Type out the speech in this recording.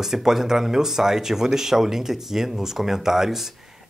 Você pode entrar no meu site, eu vou deixar o link aqui nos comentários.